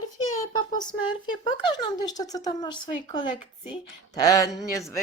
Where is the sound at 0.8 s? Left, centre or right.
Centre.